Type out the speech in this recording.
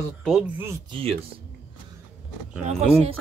Todos os dias. Nunca.